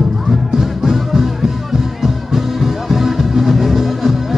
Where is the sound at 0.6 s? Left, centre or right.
Centre.